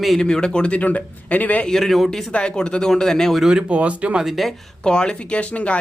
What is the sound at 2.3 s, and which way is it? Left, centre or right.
Speech, left.